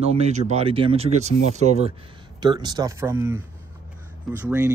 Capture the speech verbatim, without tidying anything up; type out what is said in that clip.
No major body damage. We get some leftover dirt and stuff from, it was raining.